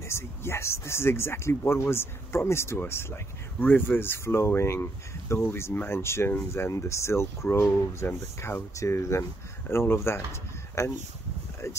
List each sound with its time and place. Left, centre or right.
0.1 s speech: left